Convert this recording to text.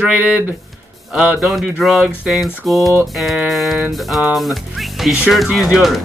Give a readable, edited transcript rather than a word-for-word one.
Hydrated, don't do drugs, stay in school, and be sure to use deodorant.